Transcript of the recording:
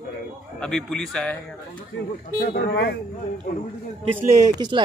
अभी पुलिस आया है यहाँ। किस लिए?